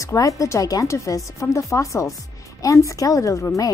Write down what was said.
Described the Gigantophis from the fossils and skeletal remains.